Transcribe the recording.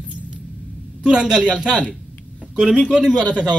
Tural ngal yaltaali. Kono min ko ɗum mi waɗata ka.